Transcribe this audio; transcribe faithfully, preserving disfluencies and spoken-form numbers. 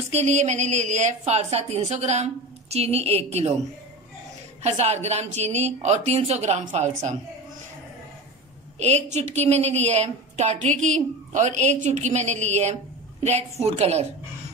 उसके लिए मैंने ले लिया है फालसा तीन सौ ग्राम, चीनी एक किलो, हजार ग्राम चीनी और तीन सौ ग्राम फालसा। एक चुटकी मैंने लिया है टाटरी की और एक चुटकी मैंने ली है red food colour.